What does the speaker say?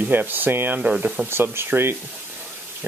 You have sand or a different substrate, you're